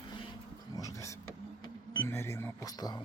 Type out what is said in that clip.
Може, десь нерівно поставив.